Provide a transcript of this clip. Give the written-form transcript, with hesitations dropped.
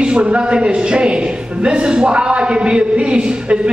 When nothing has changed. This is how I can be at peace, is